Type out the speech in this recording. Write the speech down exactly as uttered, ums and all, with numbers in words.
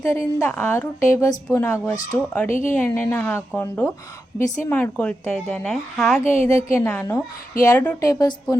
ಐದರಿಂದ ಆರು table spoon ಆಗುವಷ್ಟು ಅಡಿಗೆ ಎಣ್ಣೆನ ಹಾಕ್ಕೊಂಡು ಬಿಸಿ ಮಾಡ್ಕೊಳ್ತಾ ಇದ್ದೇನೆ. ಹಾಗೆ ಇದಕ್ಕೆ ನಾನು ಎರಡು ಟೇಬಲ್ ಸ್ಪೂನ್.